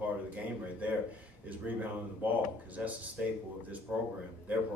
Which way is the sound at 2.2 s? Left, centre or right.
Right.